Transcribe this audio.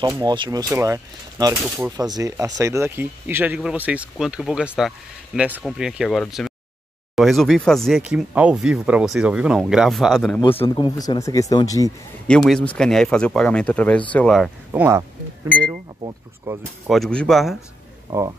Só mostro o meu celular na hora que eu for fazer a saída daqui e já digo pra vocês quanto que eu vou gastar nessa comprinha aqui agora do Eu resolvi fazer aqui ao vivo pra vocês, ao vivo não, gravado, né? Mostrando como funciona essa questão de eu mesmo escanear e fazer o pagamento através do celular. Vamos lá. Primeiro, aponto para os códigos de barras, ó.